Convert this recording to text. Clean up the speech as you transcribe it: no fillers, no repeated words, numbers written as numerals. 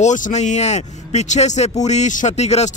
होश नहीं है, पीछे से पूरी क्षतिग्रस्त।